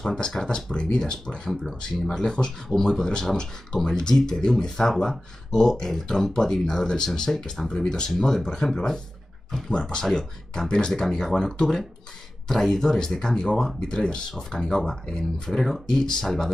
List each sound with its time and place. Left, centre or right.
0.0 s speech: centre
0.7 s speech: centre
1.5 s speech: centre
9.7 s speech: centre